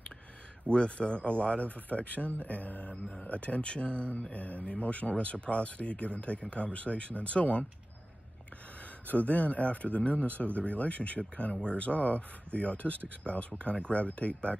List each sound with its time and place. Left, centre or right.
0.7 s speech: left
2.9 s speech: left
3.3 s speech: left
4.1 s speech: left
9.0 s speech: left